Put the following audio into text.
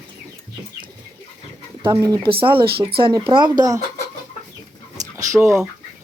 Там мені писали, що це неправда, що.